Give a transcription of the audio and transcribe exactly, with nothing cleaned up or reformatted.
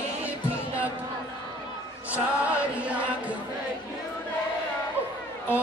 Peanut, shawty, I could take you there.